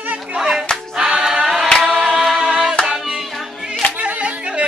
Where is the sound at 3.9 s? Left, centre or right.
Right.